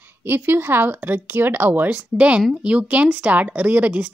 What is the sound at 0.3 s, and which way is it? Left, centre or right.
Speech, right.